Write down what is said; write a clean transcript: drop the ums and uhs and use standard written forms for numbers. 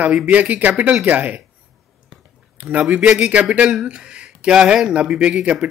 Namibia की capital क्या है? नामीबिया की कैपिटल क्या है? नामीबिया की कैपिटल।